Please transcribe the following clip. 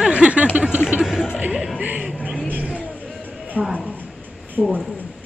5, 4.